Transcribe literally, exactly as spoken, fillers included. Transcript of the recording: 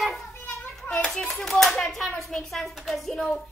It shoots two bullets at a time, which makes sense because, you know,